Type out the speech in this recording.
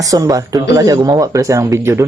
Ason ba? Doon pala siya gumawa pala siya ng video doon.